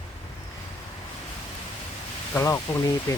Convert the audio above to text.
กระรอกพวกนี้เป็น